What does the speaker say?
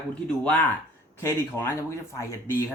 คุณคิดดูว่าเครดิตของร้านจะไฟจะดี